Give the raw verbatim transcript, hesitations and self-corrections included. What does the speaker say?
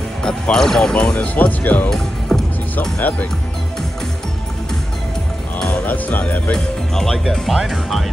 That fireball bonus. Let's go. See something epic. Oh, that's not epic. I like that minor high.